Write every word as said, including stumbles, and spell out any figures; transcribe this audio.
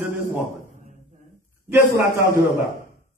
To this woman. Guess what I talked to her about?